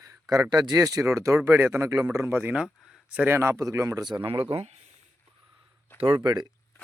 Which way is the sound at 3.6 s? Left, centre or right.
Right.